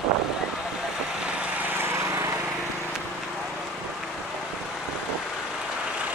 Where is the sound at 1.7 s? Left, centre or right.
Right.